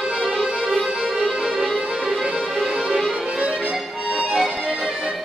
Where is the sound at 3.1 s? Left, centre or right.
Right.